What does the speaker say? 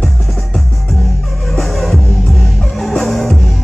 (no speech)